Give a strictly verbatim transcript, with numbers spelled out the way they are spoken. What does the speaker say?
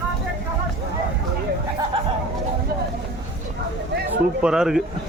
சூப்பராக இருக்குது.